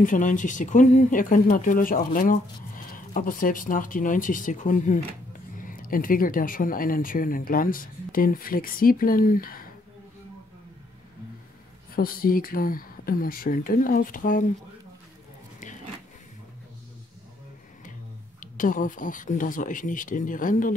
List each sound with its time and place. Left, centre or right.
0.0 s speech: left
11.9 s speech: left
18.4 s speech: left